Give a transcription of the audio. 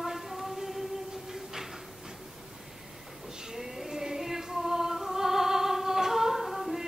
Sé chuala.